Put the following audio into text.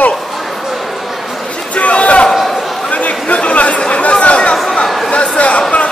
10초. 선배님 공격적으로 하세요. 끝났어. 끝났어.